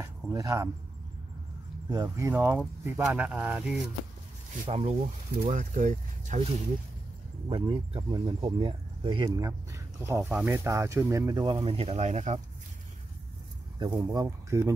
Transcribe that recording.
ผมเลยถาม เผื่อพี่น้องพี่ป้าน้าอาที่ มีความรู้หรือว่าเคยใช้วิถีชีวิต แบบนี้กับเหมือนผมเนี่ยเคยเห็นครับก็ขอความเมตตาช่วยเม้นไปด้วยว่ามันเป็นเห็ดอะไรนะครับ แต่ผมก็คือมัน